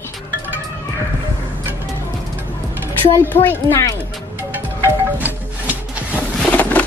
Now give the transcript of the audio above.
12.9.